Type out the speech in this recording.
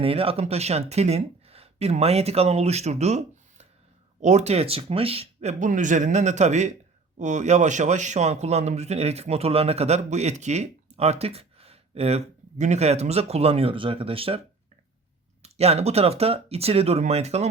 Ile akım taşıyan telin bir manyetik alan oluşturduğu ortaya çıkmış ve bunun üzerinden de tabii yavaş yavaş şu an kullandığımız bütün elektrik motorlarına kadar bu etkiyi artık günlük hayatımızda kullanıyoruz arkadaşlar. Yani bu tarafta içeriye doğru bir manyetik alan.